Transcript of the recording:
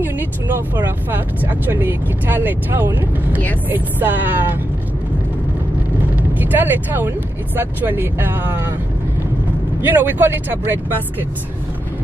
You need to know for a fact, actually, Kitale town. Yes. It's Kitale town. It's actually, you know, we call it a bread basket.